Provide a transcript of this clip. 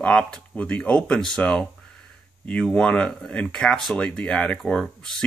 Opt with the open cell, you want to encapsulate the attic or